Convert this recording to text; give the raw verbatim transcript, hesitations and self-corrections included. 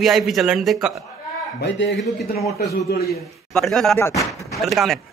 VIP चलन दे। भाई देख लो कितना मोटा सूत वाली है। काम है।